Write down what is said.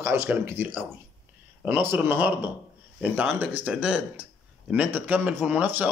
عاوز كلام كتير قوي. النصر النهارده انت عندك استعداد ان انت تكمل في المنافسة.